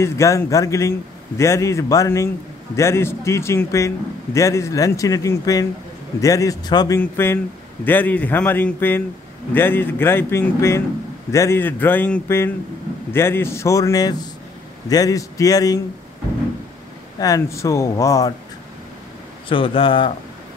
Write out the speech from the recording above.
Is gurgling, there is burning, there is stitching pain, there is lancinating pain, there is throbbing pain, there is hammering pain, there is griping pain, there is drawing pain, there is soreness, there is tearing, and so what? So the